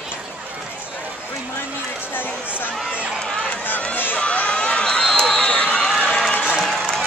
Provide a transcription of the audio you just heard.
Remind me to tell you something about Mayor Quick Journey.